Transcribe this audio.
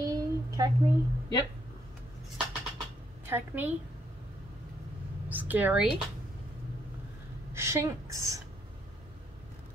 Cacnea? Yep. Cacnea. Scary. Shinx.